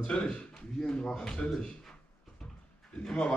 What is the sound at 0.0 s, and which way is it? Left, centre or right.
A man's voice, left.